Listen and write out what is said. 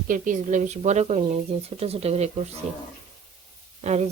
পিসগুলো বেশি বড় করে নিই, যে ছোট ছোট করে করছি। আর এই।